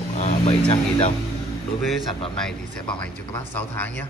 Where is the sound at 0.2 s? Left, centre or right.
Left.